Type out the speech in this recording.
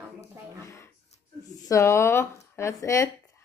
So, that's it.